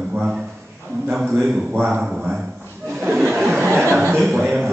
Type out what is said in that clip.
Quang. Đám cưới của Quang hay của ai? Đám cưới của em.